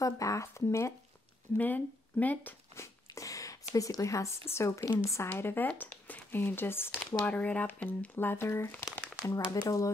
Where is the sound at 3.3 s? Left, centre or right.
Left.